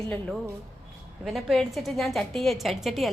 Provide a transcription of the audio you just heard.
ഇല്ലല്ലോ. ഇവനെ പേടിച്ചിട്ട് ഞാൻ ചടിച്ചട്ടി.